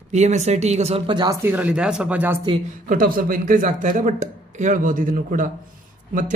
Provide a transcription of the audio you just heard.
BMSIT ಈಗ ಸ್ವಲ್ಪ ಜಾಸ್ತಿ ಇದರಲ್ಲಿದೆ, ಸ್ವಲ್ಪ ಜಾಸ್ತಿ ಕಟ್ ಆಫ್ ಸ್ವಲ್ಪ ಇನ್ಕ್ರೀಸ್ ಆಗ್ತಾ ಇದೆ, ಬಟ್ ಹೇಳ್ಬೋದು ಇದನ್ನು ಕೂಡ. ಮತ್ತು.